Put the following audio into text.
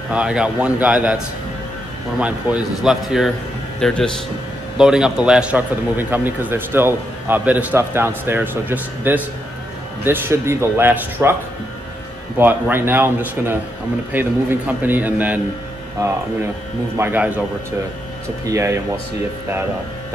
I got one guy that's, one of my employees is left here. They're just loading up the last truck for the moving company because there's still a bit of stuff downstairs. So just this should be the last truck. But right now I'm gonna pay the moving company, and then I'm gonna move my guys over to PA, and we'll see if that